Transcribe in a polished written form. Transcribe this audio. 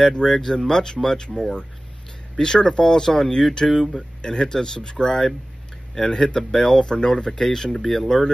Ned rigs, and much, much more. Be sure to follow us on YouTube and hit the subscribe and hit the bell for notification to be alerted.